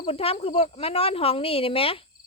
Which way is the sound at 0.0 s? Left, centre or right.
Left.